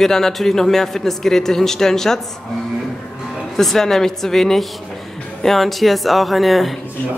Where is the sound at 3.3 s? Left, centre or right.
Centre.